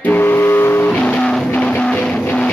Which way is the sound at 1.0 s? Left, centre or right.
Centre.